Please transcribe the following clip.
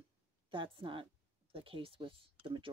That's not the case with the majority.